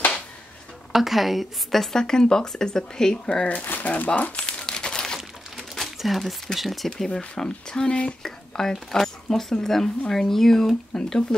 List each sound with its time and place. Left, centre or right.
0.9 s a woman's voice: centre
3.6 s speech: left
4.5 s crumpling: left
5.0 s a sound: centre
5.9 s speech: centre
7.1 s a woman's voice: centre